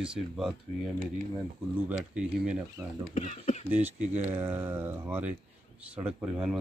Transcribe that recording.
से बात हुई है मेरी, मैं कुल्लू बैठ के ही मैंने अपना हेड ऑफिस देश के हमारे सड़क परिवहन।